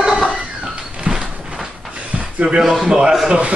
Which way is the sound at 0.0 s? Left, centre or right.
Centre.